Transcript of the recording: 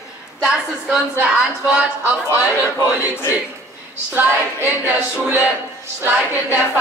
Das ist unsere Antwort auf eure Politik. Streik in der Schule, Streik in der